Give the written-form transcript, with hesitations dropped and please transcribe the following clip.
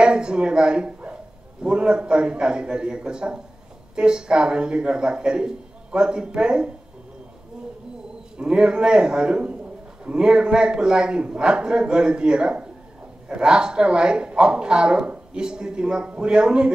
गैर जिम्मेवारी पूर्ण तरिकाले गरिएको छ। त्यस कारणले गर्दाखेरि कतिपय निर्णयहरू निर्णयको लागि मात्र गरिदिएर राष्ट्रलाई अप्ठ्यारो स्थितिमा पुर्याउने।